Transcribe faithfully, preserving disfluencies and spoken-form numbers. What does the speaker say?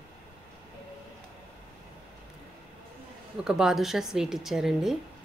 ఒక బాదుషా స్వీట్ ఇచ్చారండి.